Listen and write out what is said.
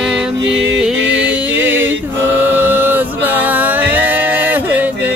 ייד וואס.